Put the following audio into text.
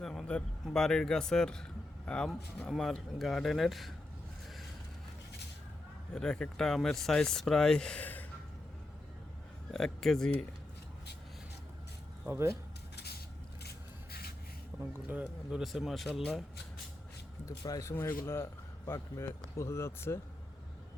আমাদের বাড়ির গাছের আম, আমার গার্ডেনের। এর এক একটা আমের সাইজ প্রায় 1 কেজি হবে। অনেকগুলো ধরেছে মাশাল্লাহ, কিন্তু প্রায় সময় এগুলা পাকলে পচে যাচ্ছে।